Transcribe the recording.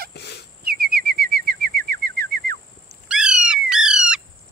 (no speech)